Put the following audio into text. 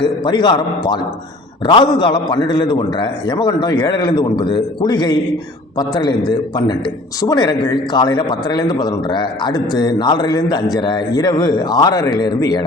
பரிகாரம் பால். ராகு காலம் 12லேருந்து 1:30, யமகண்டம் 7:30லேருந்து 9, குளிகை 10:30லேருந்து 12. சுப நேரங்கள் காலையில் 10:30லேருந்து 11:30, அடுத்து 4:30லேருந்து 5:30, இரவு 6:30லேருந்து 7:30.